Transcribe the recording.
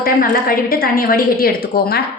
Time நல்லா கழுவிட்டு தண்ணியை வடிகட்டி எடுத்துக்கோங்க.